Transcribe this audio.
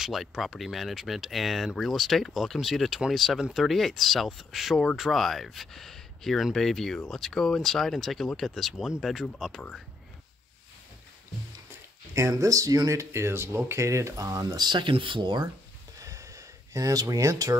Light Property Management and Real Estate welcomes you to 2738 South Shore Drive here in Bayview. Let's go inside and take a look at this one bedroom upper. And this unit is located on the second floor. And as we enter,